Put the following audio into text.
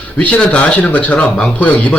위치는 다 아시는 것처럼 망포역 2번